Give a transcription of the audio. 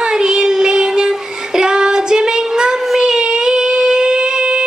ഞാൻ രാജ്യമെങ്ങമ്മേ.